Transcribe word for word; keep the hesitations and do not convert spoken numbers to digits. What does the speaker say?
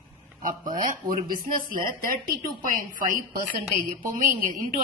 அப்ப ஒரு பிசினஸ்ல thirty two point five percentage எப்பவுமே இங்க இன்டூ.